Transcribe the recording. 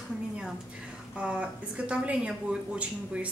У меня. Изготовление будет очень быстрое.